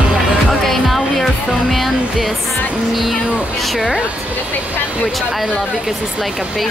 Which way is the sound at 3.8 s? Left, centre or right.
Right.